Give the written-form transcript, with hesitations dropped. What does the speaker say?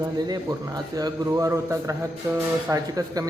झालेली आहे पूर्ण. आज गुरुवार होता, ग्राहक साहजिकच कमी.